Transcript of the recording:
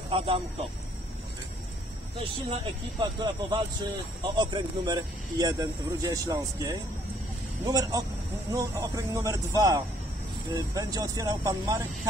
Adam Kop. To jest silna ekipa, która powalczy o okręg numer 1 w Rudzie Śląskiej. Okręg numer 2 będzie otwierał pan Marek.